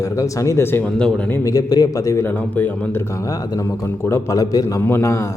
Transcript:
சனி தசை வந்த உடனே மிகப்பெரிய பதவியிலலாம் போய் அமர்ந்திருக்காங்க. அது நம்ம கண் கூட பல பேர் நம்ம.